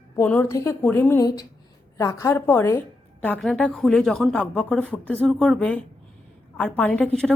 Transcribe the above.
15 থেকে 20 মিনিট রাখার পরে ঢাকনাটা খুলে যখন টকবক করে ফুটতে শুরু করবে আর পানিটা কিছুটা।